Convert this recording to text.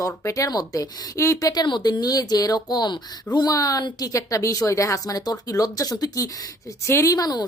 তোর পেটের মধ্যে, এই পেটের মধ্যে নিয়ে যে এরকম রোমান্টিক একটা বিষয় দেখাস, মানে তোর কি লজ্জা? শুন, তুই কি ছেড়ি মানুষ?